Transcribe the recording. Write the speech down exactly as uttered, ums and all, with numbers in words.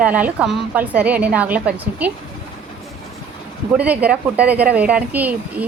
Compulsory అండి నాగుల పంచమికి. గుడి దగ్గర పుట్ట దగ్గర వేయడానికి.